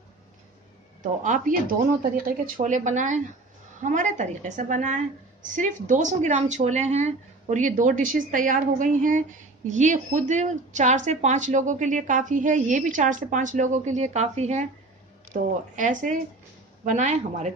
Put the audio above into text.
तो आप ये दोनों तरीके के छोले बनाएं, हमारे तरीके से बनाएं। सिर्फ 200 ग्राम छोले हैं और ये दो डिशेस तैयार हो गई हैं। ये खुद 4 से 5 लोगों के लिए काफ़ी है, ये भी 4 से 5 लोगों के लिए काफ़ी है। तो ऐसे बनाएं हमारे।